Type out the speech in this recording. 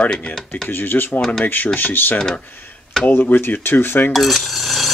It because you just want to make sure she's center. Hold it with your two fingers.